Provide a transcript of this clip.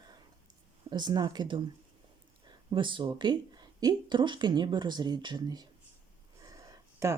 З накидом високий і трошки ніби розріджений. Так.